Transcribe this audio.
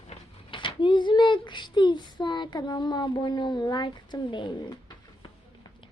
Yüzüme yakıştıysa kanalıma abone olun, like atın, beğenin.